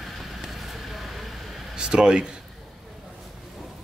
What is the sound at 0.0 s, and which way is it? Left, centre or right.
Vehicle, centre.